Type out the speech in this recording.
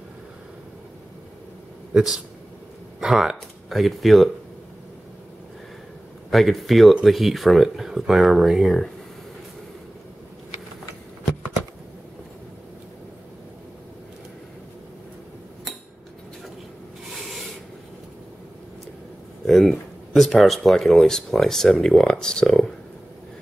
It's hot. I could feel it. I could feel the heat from it with my arm right here. And this power supply can only supply 70 watts, so.